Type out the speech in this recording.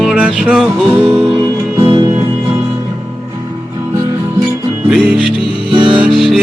শহর। বৃষ্টি আসে।